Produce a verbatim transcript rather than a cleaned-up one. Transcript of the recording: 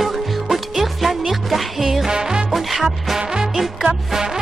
Und ihr flaniert daher und habt im Kopf.